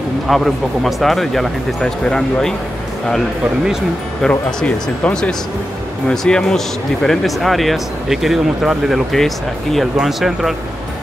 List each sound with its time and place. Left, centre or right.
0.3 s speech: centre
4.3 s speech: centre